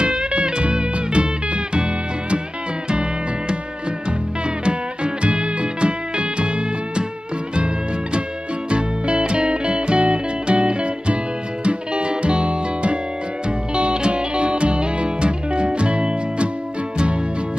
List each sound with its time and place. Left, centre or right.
0.0 s music: right
4.6 s music: right
7.5 s music: right